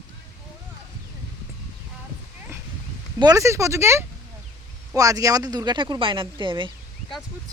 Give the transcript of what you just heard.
বলেছিস পচুকে? ও আজকে আমাদের দুর্গা ঠাকুর বায়না দিতে হবে।